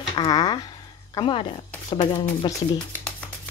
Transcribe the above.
A, kamu ada sebagian bersedih.